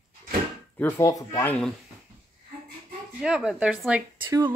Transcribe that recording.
Your fault for buying them. Yeah, but there's like two.